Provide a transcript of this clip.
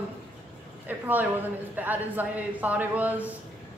It probably wasn't as bad as I thought it was.